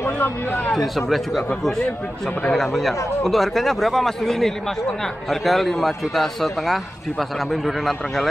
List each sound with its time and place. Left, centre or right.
0.0 s speech: left
0.7 s a man's voice: centre
2.5 s a man's voice: centre